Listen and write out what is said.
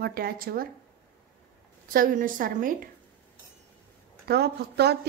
मोठ्या आचेवर चवीनुसार मीठ. तर फक्त.